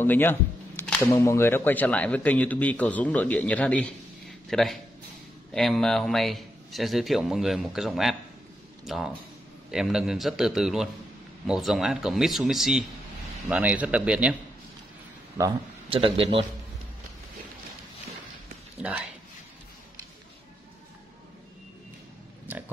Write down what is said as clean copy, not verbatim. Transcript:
Mọi người nhé. Chào mừng mọi người đã quay trở lại với kênh YouTube Cầu Dũng Nội địa Nhật HD. Thì đây, em hôm nay sẽ giới thiệu mọi người một cái dòng át. Đó, em nâng lên rất từ từ luôn. Một dòng át của Mitsubishi. Loại này rất đặc biệt nhé. Đó, rất đặc biệt luôn. Đây. Đấy,